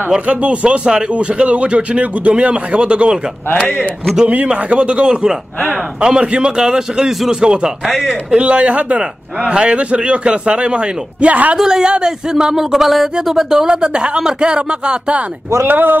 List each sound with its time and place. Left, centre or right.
0.1 s a man's voice: right
4.5 s a man's voice: right
7.8 s speech: centre
8.3 s a man's voice: right
11.5 s speech: centre
15.6 s speech: right